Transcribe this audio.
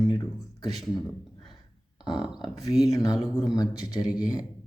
కృష్ణుడు, వీళ్ళు నలుగురు మధ్య జరిగే.